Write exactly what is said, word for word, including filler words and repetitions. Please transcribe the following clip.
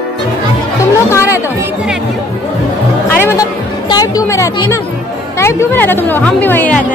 तुम लोग कहाँ रहते हो? अरे मतलब टाइप टू में रहती है ना, टाइप टू में रहते तुम लोग, हम भी वहीं रहते हैं।